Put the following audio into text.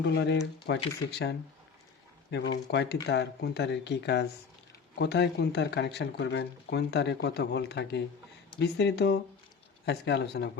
কন্ট্রোলারের কয়টি সেকশন এবং কয়টি তার, কোন তারের কী কাজ, কোথায় কোন তার কানেকশন করবেন, কোন তারে কত ভোল্ট থাকে, বিস্তারিত আজকে আলোচনা করব।